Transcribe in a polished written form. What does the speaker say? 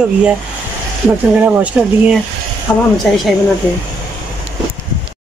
हो गई है, बर्तन वगैरह वॉश कर दिए हैं। अब हम चाय शाय बनाते हैं।